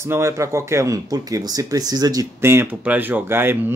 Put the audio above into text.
Não é para qualquer um, porque você precisa de tempo para jogar, é